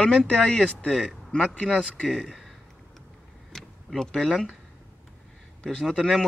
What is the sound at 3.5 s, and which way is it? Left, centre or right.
Power windows, centre.